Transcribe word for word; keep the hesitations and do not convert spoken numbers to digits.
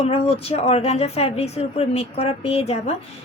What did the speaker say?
তোমরা হচ্ছে অর্গানজা ফ্যাব্রিক্সের উপরে মেক করা পেয়ে যাবা।